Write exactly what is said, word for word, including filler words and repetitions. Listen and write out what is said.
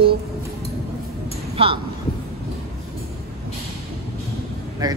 Pump. Like.